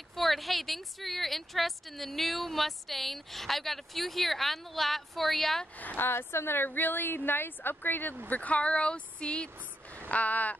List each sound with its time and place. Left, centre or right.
0.1 s a woman's voice: centre
5.9 s a woman's voice: left
8.3 s a woman's voice: left